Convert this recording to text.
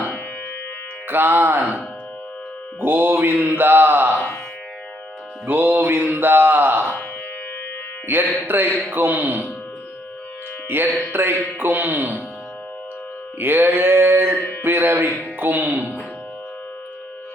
Khan Govinda Govinda. எற்றைக்கும் எற்றைக்கும் ஏழேழ் பிறவிக்கும்.